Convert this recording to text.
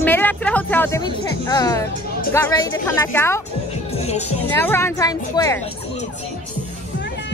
Made it back to the hotel, then we got ready to come back out. And now we're on Times Square.